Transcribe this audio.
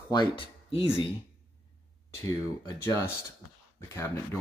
Quite easy to adjust the cabinet door.